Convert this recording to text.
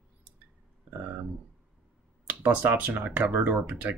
Bus stops are not covered or protected.